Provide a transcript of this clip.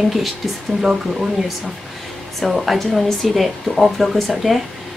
Engaged to certain vlogger, own yourself. So I just want to say that to all vloggers out there,